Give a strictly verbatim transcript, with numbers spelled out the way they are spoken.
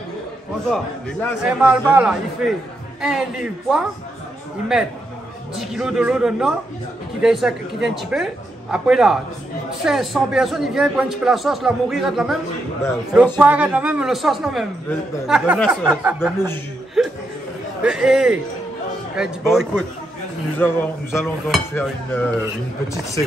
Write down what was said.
Bonsoir. Un malbar, là, il fait un livre poids, il met dix kilos de l'eau dedans, qui qui un petit peu. Après là, cinq cents personnes, ils viennent pour un petit peu la sauce, la morue reste la même. Ben, le poids reste la même, le sauce la même. Ben, donne la sauce, donne le jus. Mais, hey, bon, écoute, nous avons, nous allons donc faire une, une petite séquence.